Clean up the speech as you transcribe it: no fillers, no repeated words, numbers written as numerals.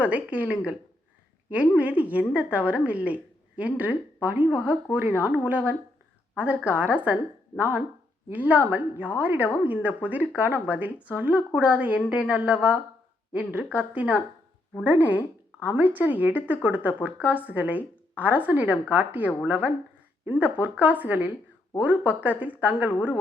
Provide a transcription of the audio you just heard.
சொல்வதை கேளுங்கள். என் மீது எந்த தவறும் இல்லை என்று பணிவாக கூறினான் உழவன். அதற்கு அரசன், நான் இல்லாமல் யாரிடமும் இந்த புதிருக்கான பதில் சொல்லக்கூடாது என்றேன் அல்லவா என்று கத்தினான். உடனே அமைச்சர் எடுத்து கொடுத்த பொற்காசுகளை அரசனிடம் காட்டிய உழவன், இந்த பொற்காசுகளில் ஒரு பக்கத்தில் தங்கள் உருவம்.